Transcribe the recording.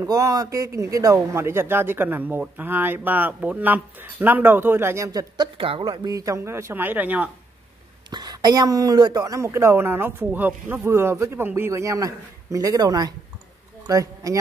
Có những cái đầu mà để giật ra chỉ cần là 1, 2, 3, 4, 5. 5 đầu thôi là anh em giật tất cả các loại bi trong cái xe máy rồi anh em ạ. Anh em lựa chọn một cái đầu nào nó phù hợp, nó vừa với cái vòng bi của anh em này. Mình lấy cái đầu này. Đây, anh em.